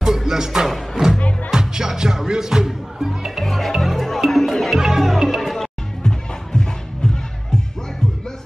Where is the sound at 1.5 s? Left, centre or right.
Right.